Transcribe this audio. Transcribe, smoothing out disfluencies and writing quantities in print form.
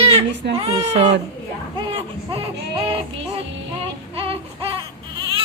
Linis ng pusod.